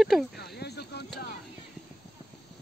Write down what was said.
Jedź do końca!